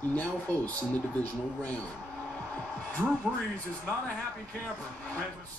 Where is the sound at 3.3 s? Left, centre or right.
Left.